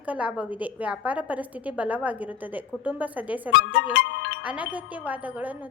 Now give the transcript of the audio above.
ಲಾಭವಿದೆ. ವ್ಯಾಪಾರ ಪರಿಸ್ಥಿತಿ ಬಲವಾಗಿರುತ್ತದೆ. ಕುಟುಂಬ ಸದಸ್ಯರೊಂದಿಗೆ ಅನಗತ್ಯ ವಾದಗಳನ್ನು.